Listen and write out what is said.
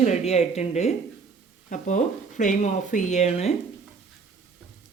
Ready ആയിട്ടുണ്ട്. അപ്പോൾ flame off ചെയ്യാണ്.